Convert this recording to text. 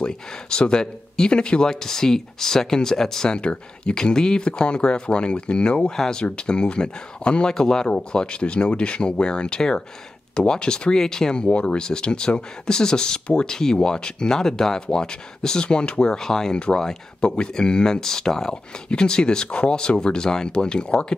So that even if you like to see seconds at center, you can leave the chronograph running with no hazard to the movement. Unlike a lateral clutch, there's no additional wear and tear. The watch is 3 ATM water resistant, so this is a sporty watch, not a dive watch. This is one to wear high and dry, but with immense style. You can see this crossover design blending architecture.